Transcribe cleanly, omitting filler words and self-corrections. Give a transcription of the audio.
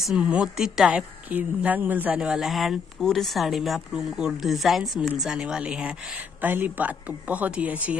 मोती टाइप की नग मिल जाने वाला है एंड पूरे साड़ी में आप लोगों को डिजाइन मिल जाने वाले हैं। पहली बात तो बहुत ही अच्छी।